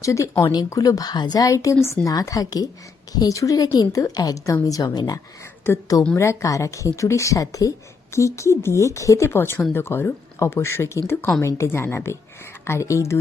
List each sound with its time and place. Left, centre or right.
0.0 s a woman's voice: left
0.7 s speech: left
1.5 s a woman's voice: left
2.0 s speech: left
4.9 s a woman's voice: left
6.1 s a woman's voice: left
8.1 s a woman's voice: left